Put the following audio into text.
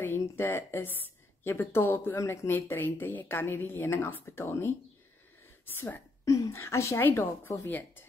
Rente is, jy betaal op die oomblik net rente, jy kan nie die lening afbetaal nie. So, as jy dalk wil weet.